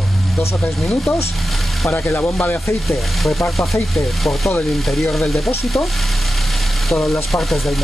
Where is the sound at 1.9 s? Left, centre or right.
Left.